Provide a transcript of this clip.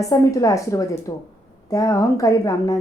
असा मी तुला आशीर्वाद देतो. त्या अहंकारी ब्राह्मणाने.